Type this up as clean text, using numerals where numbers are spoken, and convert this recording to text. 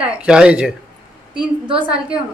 क्या एज है? 2 साल के।